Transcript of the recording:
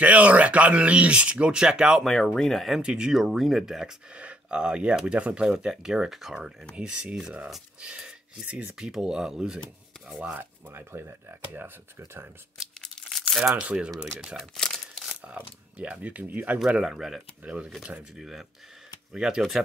Garruk Unleashed. Go check out my arena, MTG Arena decks. Yeah, we definitely play with that Garruk card, and he sees people losing a lot when I play that deck. Yes, it's good times. It honestly is a really good time. Yeah, you can. I read it on Reddit that it was a good time to do that. We got the Otep.